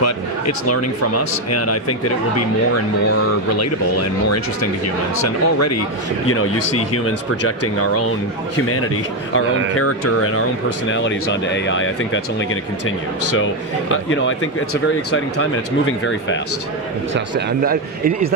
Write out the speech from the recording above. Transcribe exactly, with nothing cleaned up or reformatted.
But it's learning from us, and I think that it will be more and more relatable and more interesting to humans. And already, you know, you see humans projecting our own humanity, our own character, and our own personalities onto A I. I think that's only gonna continue. So, uh, you know, I think it's a very exciting time, and it's moving very fast. Fantastic. And uh, is that